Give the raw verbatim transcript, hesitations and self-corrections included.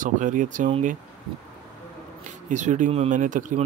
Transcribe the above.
सब खैरियत से होंगे। इस वीडियो में मैंने तकरीबन।